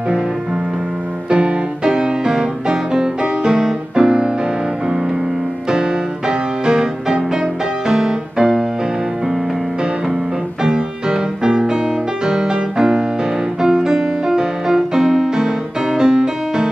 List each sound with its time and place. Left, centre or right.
1.3 s music: right
5.7 s music: centre
10.6 s music: centre